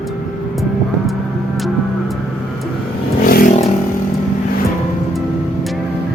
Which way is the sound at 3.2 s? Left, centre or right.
Left.